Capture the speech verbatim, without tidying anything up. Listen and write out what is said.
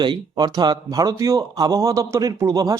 অর্থাৎ ভারতীয় আবহাওয়া দপ্তরের পূর্বাভাস।